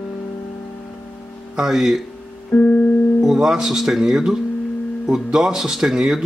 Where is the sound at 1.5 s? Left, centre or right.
Centre.